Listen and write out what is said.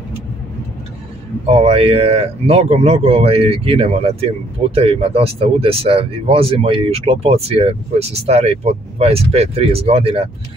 Mnogo, mnogo ginemo na tim putevima, dosta udesa i vozimo i šklopocije koje su stare i po 25-30 godina.